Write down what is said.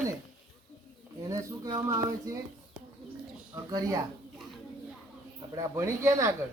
ને એને શું કહેવામાં આવે છે? અગરિયા. આપણે આ ભણી ગયા ને આગળ.